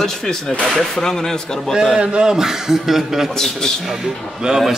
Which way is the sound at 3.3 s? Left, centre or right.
Centre.